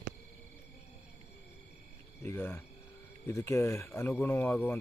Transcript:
ಈಗ ಇದಕ್ಕೆ ಅನುಗುಣವಾಗುವಂಥ.